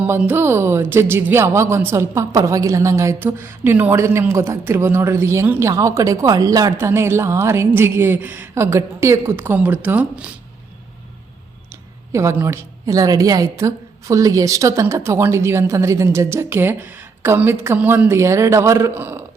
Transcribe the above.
ಬಂದು ಜಜ್ಜಿದ್ವಿ. ಅವಾಗ ಒಂದು ಸ್ವಲ್ಪ ಪರವಾಗಿಲ್ಲ ಅನ್ನಂಗಾಯಿತು. ನೀವು ನೋಡಿದ್ರೆ ನಿಮ್ಗೆ ಗೊತ್ತಾಗ್ತಿರ್ಬೋದು ನೋಡ್ರಿ, ಇದು ಹೆಂಗೆ ಯಾವ ಕಡೆಗೂ ಅಳ್ಳಾಡ್ತಾನೆ ಇಲ್ಲ, ಆ ರೇಂಜಿಗೆ ಗಟ್ಟಿಯಾಗಿ ಕುತ್ಕೊಂಡ್ಬಿಡ್ತು. ಇವಾಗ ನೋಡಿ, ಎಲ್ಲ ರೆಡಿ ಆಯಿತು. ಫುಲ್ ಎಷ್ಟೋ ತನಕ ತೊಗೊಂಡಿದ್ದೀವಿ ಅಂತಂದ್ರೆ ಇದನ್ನು ಜಜ್ಜಕ್ಕೆ ಕಮ್ಮಿದ ಕಮ್ಮಿ ಒಂದು 2 ಅವರ್.